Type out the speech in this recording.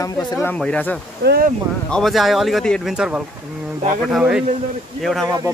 कसरी लाम भइरहेछ। अब चाहिँ आयो अलिकति एडभेन्चर भएको ठाउँ है। यो ठाउँमा।